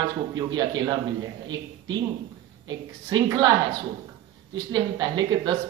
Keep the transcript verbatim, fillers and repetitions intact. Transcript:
को उपयोगी अकेला मिल जाएगा। एक टीम, एक श्रृंखला है शोध का। तो इसलिए हम पहले के दस।